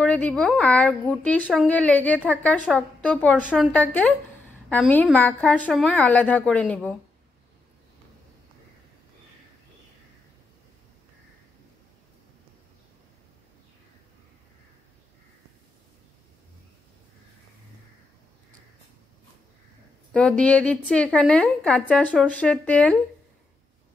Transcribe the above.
করে দিব। আর গুটির সঙ্গে লেগে থাকা শক্ত পোর্শনটাকে আমি মাখার সময় আলাদা করে নিব। তো দিয়ে দিচ্ছি এখানে কাঁচা সর্ষের তেল।